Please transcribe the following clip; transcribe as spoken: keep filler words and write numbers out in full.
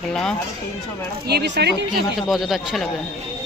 ये भी साढ़े तीन सौ मतलब बहुत ज़्यादा अच्छा लग रहा है।